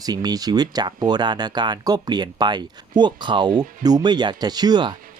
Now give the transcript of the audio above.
สิ่งมีชีวิตจากโบราณกาลก็เปลี่ยนไป พวกเขาดูไม่อยากจะเชื่อ